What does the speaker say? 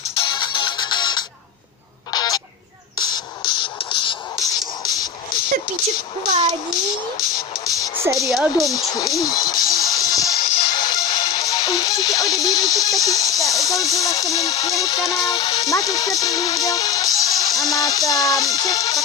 Pepíček uvádí seriál Domču. Určitě odebírejte Pepíčka, založila jsem jeho kanál, má tam své první video a má tam 6.